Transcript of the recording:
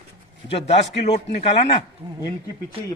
जो 10 की लोट निकाला ना, इनके पीछे।